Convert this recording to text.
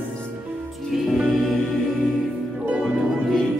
Tief, wo du die